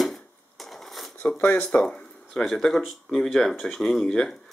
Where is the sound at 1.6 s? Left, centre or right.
Centre.